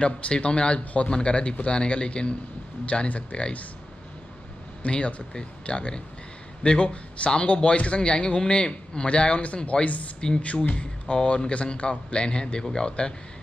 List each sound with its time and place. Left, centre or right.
0.0 s a man's voice: left
4.8 s a man's voice: left
10.4 s a man's voice: left